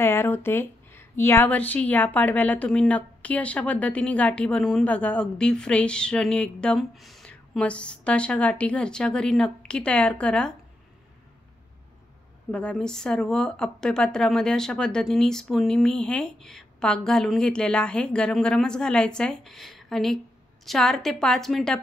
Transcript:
तयार होते. यावर्षी या पाडव्याला तुम्ही नक्की अशा पद्धतीने गाठी बनवून बघा. अगदी फ्रेश आणि एकदम मस्त अशा गाठी घरच्या घरी नक्की तयार करा. बघा, मी सर्व अप्पे पात्रामध्ये अशा पद्धतीने स्पूननी मी हे पाक घालून घेतलेला आहे. गरम गरमच घालायचं आहे आणि 4 ते 5 मिनिटं.